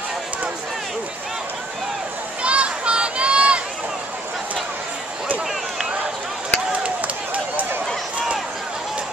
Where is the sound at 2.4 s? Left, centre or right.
Right.